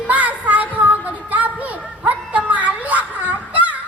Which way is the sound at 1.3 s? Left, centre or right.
Right.